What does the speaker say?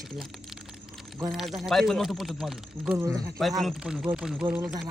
शिकला गणा झाला. पाय पण नव्हतं पोचत माझं. गणूला झाला की पाय पण नव्हतं पोचत. गणूला झाला.